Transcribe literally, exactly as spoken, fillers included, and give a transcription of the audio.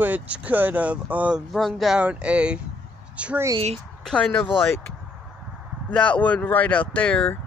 Which could have um, brung down a tree, kind of like that one right out there.